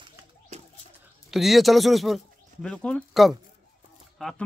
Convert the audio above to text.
तो जीजा चलो सूरजपुर। बिल्कुल। कब? आप।